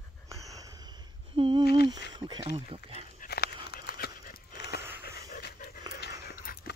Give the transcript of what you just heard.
Okay, I want to go up here.